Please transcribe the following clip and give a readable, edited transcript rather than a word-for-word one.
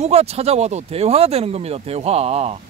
누가 찾아와도 대화가 되는 겁니다. 대화.